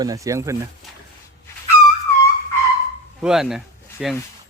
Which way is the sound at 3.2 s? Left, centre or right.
Centre.